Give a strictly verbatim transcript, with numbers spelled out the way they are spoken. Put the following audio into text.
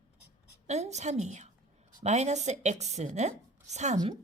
삼이에요. 마이너스 x는 삼.